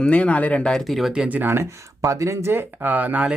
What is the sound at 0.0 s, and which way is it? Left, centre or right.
Speech, left.